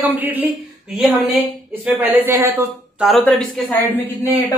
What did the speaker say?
Completely. तो ये हमने इसमें पहले से है, तो चारों तरफ इसके साइड में कितने एटम।